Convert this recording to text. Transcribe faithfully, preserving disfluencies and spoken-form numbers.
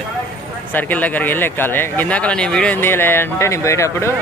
Circle దగ్గరికి వెళ్ళి ఎక్కాలి. ఇందాక నేను వీడియో ఏం తీయలే అంటే నేను పోయేటప్పుడు.